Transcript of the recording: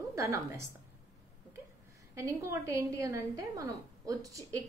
దాన్ని అమ్మేస్తాం. Okay, and ఇంకొకటి ఏంటి అని అంటే మనం వచ్చి.